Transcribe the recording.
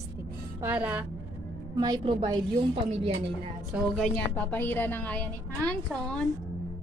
Para may provide yung pamilya nila. So, ganyan, papahira na nga yan ni Anton.